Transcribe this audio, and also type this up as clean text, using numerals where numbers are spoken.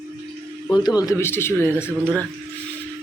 বলতে বলতে বৃষ্টি শুরু হয়ে গেছে বন্ধুরা।